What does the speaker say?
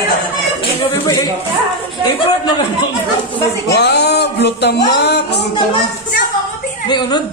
Effort na ka. Wow, Glutamax. May unod.